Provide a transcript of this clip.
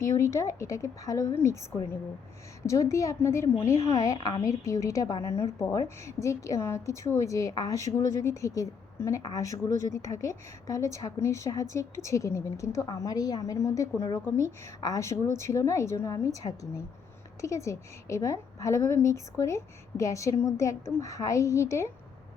পিউরিটা, এটাকে ভালোভাবে মিক্স করে নেব। যদি আপনাদের মনে হয় আমের পিউরিটা বানানোর পর যে কিছু ওই যে আঁশগুলো যদি থেকে, মানে আঁশগুলো যদি থাকে, তাহলে ছাঁকুনির সাহায্যে একটু ছেঁকে নেবেন। কিন্তু আমার এই আমের মধ্যে কোনো রকমই আঁশগুলো ছিল না, এই জন্য আমি ছাঁকি নাই। ঠিক আছে, এবার ভালোভাবে মিক্স করে গ্যাসের মধ্যে একদম হাই হিটে।